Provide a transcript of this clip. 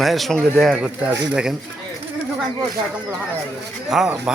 ভাইয়ের সঙ্গে দেখা করতে আসি, দেখেন। হ্যাঁ।